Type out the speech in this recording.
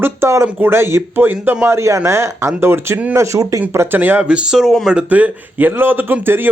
கொடுத்தாலும் கூட இப்போ இந்த மாதிரியான அந்த ஒரு சின்ன ஷூட்டிங் பிரச்சனையாக விஸ்வரூபம் எடுத்து எல்லாத்துக்கும் தெரிய.